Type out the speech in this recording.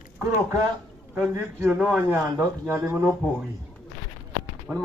Koro ka Kangik Chiro noa Nyando to Nyando ema nopogi.